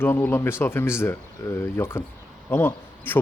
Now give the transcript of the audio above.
Durağına olan mesafemiz de yakın. Ama